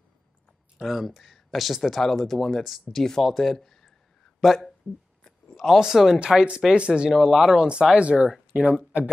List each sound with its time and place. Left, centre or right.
0.7 s speech: centre
5.8 s speech: centre
7.1 s speech: centre
7.9 s speech: centre